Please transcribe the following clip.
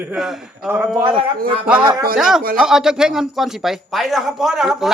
เอาครับพอแล้วครับ โอ้ยพอแล้ว เดี๋ยวเอาจักเพลงก่อนก่อนสิไป ไปแล้วครับพอแล้วครับพอ